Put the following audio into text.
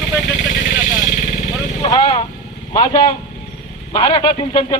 रुपये खर्च केले जातात, परंतु हा माझ्या महाराष्ट्रातील जनतेला.